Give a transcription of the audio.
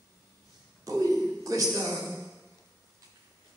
Poi questa.